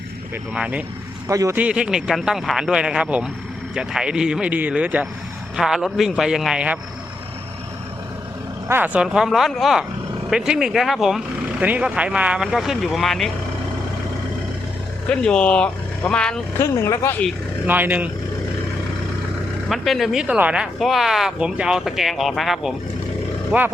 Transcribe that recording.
เป็นประมาณนี้ ก็อยู่ที่เทคนิคการตั้งผานด้วยนะครับผมจะไถดีไม่ดีหรือจะพารถวิ่งไปยังไงครับ ส่วนความร้อนก็เป็นเทคนิคนะครับผมตอนนี้ก็ไถมามันก็ขึ้นอยู่ประมาณนี้ ขึ้นอยู่ประมาณครึ่งหนึ่งแล้วก็อีกหน่อยหนึ่ง มันเป็นแบบนี้ตลอดนะ เพราะว่าผมจะเอาตะแกรงออกนะครับผม ว่า